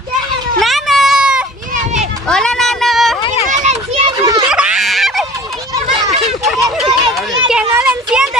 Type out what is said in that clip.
¡Nano! ¡Hola, Nano! Que no la enciende. Que no la enciende.